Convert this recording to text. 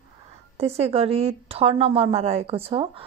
त्यसै गरी थर्ड नम्बरमा रहेको छ।